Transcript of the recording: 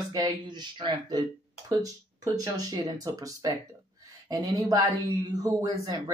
Gave you the strength to put your shit into perspective. And anybody who isn't